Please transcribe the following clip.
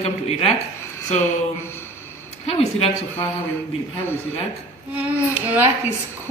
Welcome to Iraq. So, how is Iraq so far? How have you been? How is Iraq? Iraq is